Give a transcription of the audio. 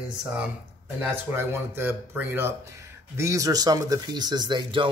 And that's what I wanted to bring it up. These are some of the pieces they don't.